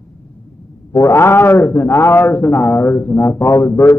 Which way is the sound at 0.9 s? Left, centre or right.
Left.